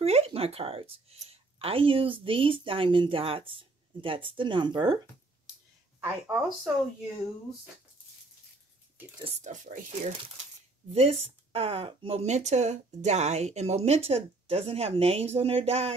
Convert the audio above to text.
Create my cards. I use these diamond dots. That's the number. I also used, get this stuff right here, this Momenta die, and Momenta doesn't have names on their die.